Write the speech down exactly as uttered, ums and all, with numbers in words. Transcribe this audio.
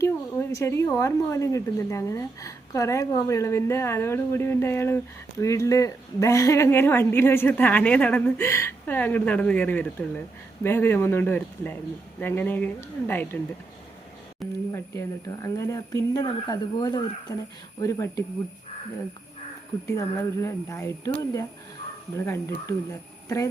എനിക്ക് ശരിക്കും ഓർമ്മ പോലും കിട്ടുന്നില്ല. അങ്ങനെ കുറേ കോമഡികൾ. പിന്നെ അതോടുകൂടി പിന്നെ അയാൾ വീട്ടിൽ ബാഗ് അങ്ങനെ വണ്ടിയിൽ വെച്ച് താനേ നടന്ന് അങ്ങോട്ട് നടന്ന് കയറി വരത്തുള്ളൂ, ബാഗ് ചുമന്നുകൊണ്ട് വരത്തില്ലായിരുന്നു. അങ്ങനെയൊക്കെ ഉണ്ടായിട്ടുണ്ട്. പട്ടിയാണ് കേട്ടോ. അങ്ങനെ പിന്നെ നമുക്കതുപോലെ ഒരുത്തനെ ഒരു പട്ടി കുട്ടി നമ്മളെ വീട്ടിൽ ഉണ്ടായിട്ടുമില്ല, നമ്മൾ കണ്ടിട്ടുമില്ല. അത്രയും.